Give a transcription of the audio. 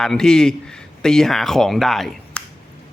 ที่ตีหาของได้